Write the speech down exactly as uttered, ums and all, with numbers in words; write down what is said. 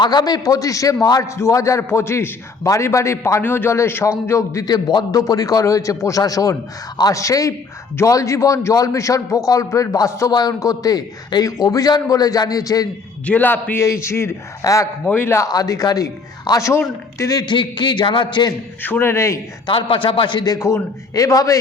আগামী পঁচিশে মার্চ দু হাজার পঁচিশ বাড়ি বাড়ি পানীয় জলের সংযোগ দিতে বদ্ধপরিকর হয়েছে প্রশাসন। আর সেই জল জীবন জল মিশন প্রকল্পের বাস্তবায়ন করতে এই অভিযান বলে জানিয়েছেন জেলা পিএইচইর এক মহিলা আধিকারিক। আসুন, তিনি ঠিক কী জানাচ্ছেন শুনে নেই। তার পাশাপাশি দেখুন এভাবেই।